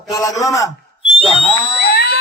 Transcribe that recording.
धक्का लागला ना तर हा.